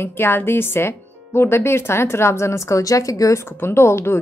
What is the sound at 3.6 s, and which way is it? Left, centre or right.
Speech, left.